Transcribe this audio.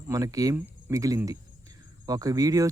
మనకేం మిగిలింది? ఒక వీడియో.